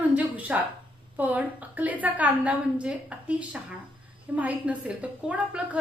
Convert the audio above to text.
म्हणजे हुशार, पण अकलेचा कांदा म्हणजे अतिशहाणा हे माहीत नसेल तर कोण आपलं खरं.